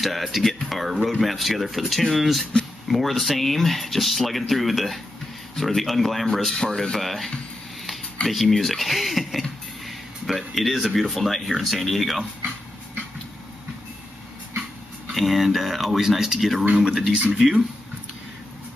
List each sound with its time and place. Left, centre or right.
0.0 s speech: centre
8.3 s speech: centre
15.1 s speech: centre; by 17.6 s right